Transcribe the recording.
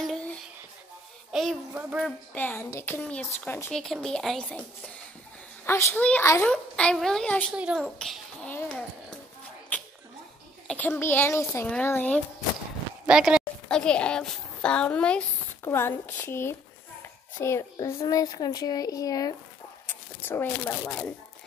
A rubber band. It can be a scrunchie. It can be anything. Actually, I really actually don't care. It can be anything, really. Okay, I have found my scrunchie. See, this is my scrunchie right here. It's a rainbow one.